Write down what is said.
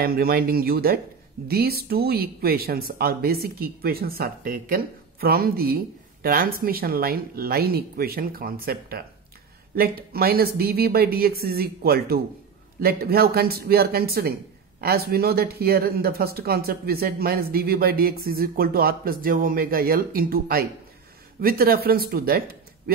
I am reminding you that these two equations or basic equations are taken from the transmission line line equation concept. Let minus dv by dx is equal to, let we are considering, as we know that here in the first concept we said minus dv by dx is equal to R plus j omega L into I. With reference to that, we